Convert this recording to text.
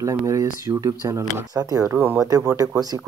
मेरो यस युट्युब च्यानलमा। साथीहरू, मध्य भोटेकोशीको।